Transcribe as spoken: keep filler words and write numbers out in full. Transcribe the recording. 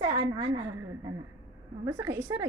Ana ana ra gud ana. Basta kay isa ra.